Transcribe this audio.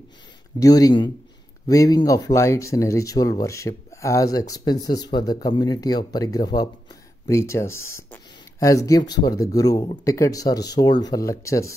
during waving of lights in a ritual worship, as expenses for the community of Parigraha preachers, as gifts for the Guru, tickets are sold for lectures.